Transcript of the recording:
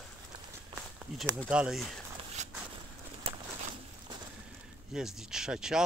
Idziemy dalej. Jest i trzecia.